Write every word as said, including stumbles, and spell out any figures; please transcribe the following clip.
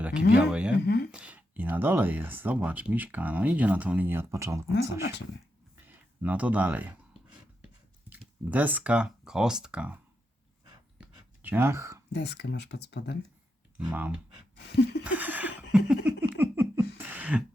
Takie białe, nie? I na dole jest, zobacz, miśka, no idzie na tą linię od początku No coś. zobaczymy. No to dalej. Deska, kostka. Ciach. Deskę masz pod spodem. Mam.